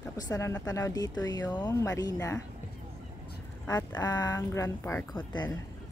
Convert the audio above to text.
Tapos tanaw na tanaw dito yung Marina at ang Grand Park Hotel.